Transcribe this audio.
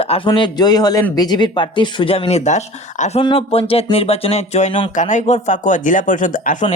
আসনে জয়ী হলেন বিজেপির প্রার্থী সুজামিনী দাস। আসন্ন পঞ্চায়েত নির্বাচনে 6 নং কানাইঘর ফাকুয়া জেলা পরিষদ আসনে।